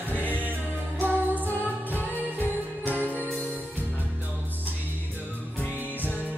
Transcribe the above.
The walls are caving in. I don't see the reason.